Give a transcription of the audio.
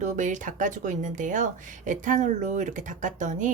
매일 닦아주고 있는데요. 에탄올로 이렇게 닦았더니